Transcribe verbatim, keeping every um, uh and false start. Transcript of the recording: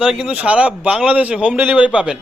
আপনারা কিন্তু সারা বাংলাদেশে হোম ডেলিভারি পাবেন।